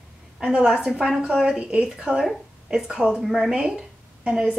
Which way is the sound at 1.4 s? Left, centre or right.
Right.